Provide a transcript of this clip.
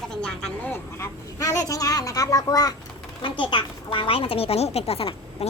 จะเป็นยางกันลื่นนะครับ ถ้าเลิกใช้งานนะครับ เรากลัว มันเกะกะวางไว้มันจะมีตัวนี้เป็นตัวสลักตัวนี้.